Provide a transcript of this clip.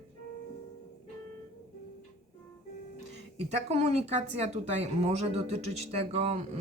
I ta komunikacja tutaj może dotyczyć tego,